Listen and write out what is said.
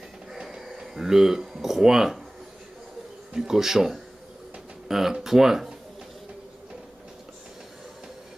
Le groin du cochon. Un point.